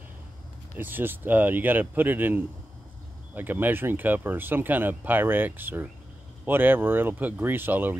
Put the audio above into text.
It's just, you got to put it in like a measuring cup or some kind of Pyrex or whatever. It'll put grease all over.